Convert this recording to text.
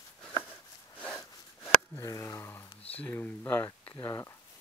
Then I'll zoom back out.